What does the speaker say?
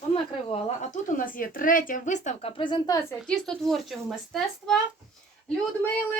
Понакривала. А тут у нас є третя виставка, презентація тістотворчого мистецтва Людмили.